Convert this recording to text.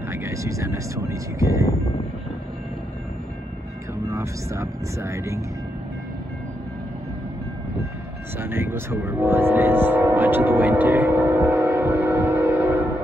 Hi guys, here's NS22K. Coming off a stop at siding. Sun angle's horrible as it is much of the winter.